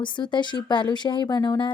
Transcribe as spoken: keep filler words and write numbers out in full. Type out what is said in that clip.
सुत अशी बालुशाही बनवणार.